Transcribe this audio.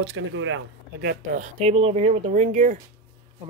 It's going to go down. I got the table over here with the ring gear. I'm